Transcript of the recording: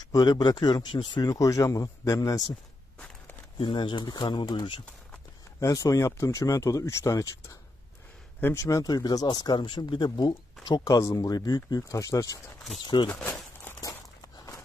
Böyle bırakıyorum. Şimdi suyunu koyacağım bunu. Demlensin. Dinleneceğim. Bir karnımı doyuracağım. En son yaptığım çimentoda 3 tane çıktı. Hem çimentoyu biraz az karmışım. Bir de bu çok kazdım burayı. Büyük büyük taşlar çıktı. Şöyle.